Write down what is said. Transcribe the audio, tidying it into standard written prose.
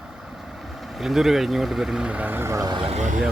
ഇലന്തൂർ കഴിഞ്ഞുകൊണ്ട് വരുമ്പോഴാണ് ഈ വളവുള്ളത്. വലിയ.